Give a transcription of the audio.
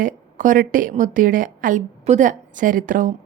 കൊരട്ടി മുത്തിയുടെ അത്ഭുത ചരിത്രവും.